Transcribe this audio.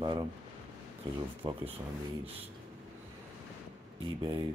About them because we'll focus on these eBay.